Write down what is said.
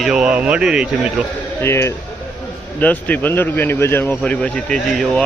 જોવા મળી રહી છે મિત્રો. જે 10થી 15 રૂપિયાની બજારમાં ફરી પાછી તેજી જોવા.